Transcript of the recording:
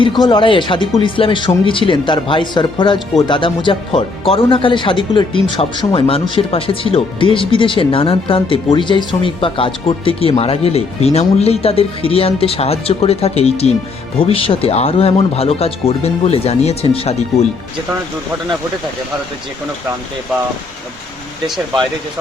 দীর্ঘ লড়াইয়ে সাদিকুল ইসলামের সঙ্গী ছিলেন তার ভাই সরফরাজ ও দাদা মুজাফফর। করোনাকালে সাদিকুলের টিম সবসময় মানুষের পাশে ছিল। দেশ বিদেশের নানান প্রান্তে পরিযায়ী শ্রমিক বা কাজ করতে গিয়ে মারা গেলে বিনামূল্যেই তাদের ফিরিয়ে আনতে সাহায্য করে থাকে এই টিম। ভবিষ্যতে আরও এমন ভালো কাজ করবেন বলে জানিয়েছেন সাদিকুল। যে ধরনের দুর্ঘটনা ঘটে থাকে ভারতের যে কোনো প্রান্তে বা দেশের বাইরে যেসব।